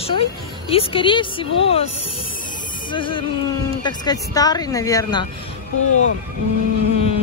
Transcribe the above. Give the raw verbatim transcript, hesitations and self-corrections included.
И, скорее всего, с, так сказать, старый, наверное, по...